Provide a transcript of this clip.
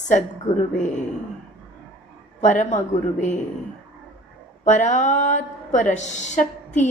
ಸದ್ಗುರುವೇ, ಪರಮಗುರುವೇ, ಪರಾತ್ಪರ ಶಕ್ತಿ.